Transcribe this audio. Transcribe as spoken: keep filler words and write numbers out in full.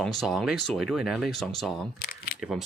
สองสอง เลขสวยด้วยนะเลข สองสอง เดี๋ยวผม